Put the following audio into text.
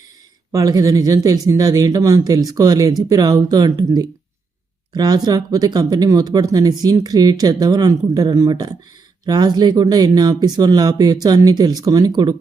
వాళ్ళకి ఏదో నిజం తెలిసింది, అదేంటో మనం తెలుసుకోవాలి అని చెప్పి రాహుల్తో అంటుంది. రాజు రాకపోతే కంపెనీ మూతపడుతుందనే సీన్ క్రియేట్ చేద్దామని అనుకుంటారనమాట. రాజు లేకుండా ఎన్ని ఆఫీస్ పనులు ఆపేయచ్చో అన్నీ తెలుసుకోమని కొడుకు.